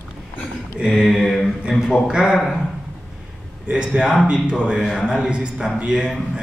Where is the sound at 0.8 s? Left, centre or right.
Centre.